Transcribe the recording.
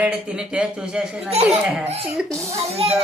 తిని టేస్ట్ చూసేసిందండి.